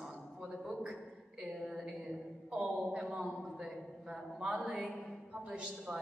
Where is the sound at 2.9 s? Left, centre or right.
Centre.